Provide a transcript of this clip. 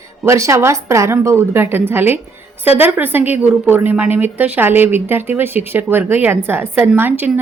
वर्षावास प्रारंभ उद्घाटन झाले. सदर प्रसंगी गुरुपौर्णिमानिमित्त शालेय विद्यार्थी व शिक्षक वर्ग यांचा सन्मानचिन्ह.